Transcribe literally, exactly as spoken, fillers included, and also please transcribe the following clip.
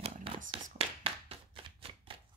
Advice for Scorpio.